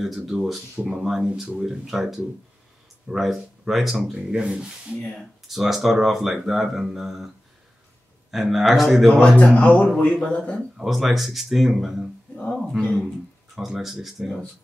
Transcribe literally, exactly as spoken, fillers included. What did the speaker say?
To do was to put my mind into it and try to write write something. You get me? Yeah. So I started off like that, and uh, and actually the one But, but what time, who- how old were you by that time? I was like sixteen, man. Oh, okay. Mm, I was like sixteen.